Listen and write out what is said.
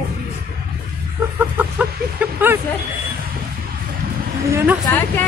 Yo no sé. ¿Sabes qué?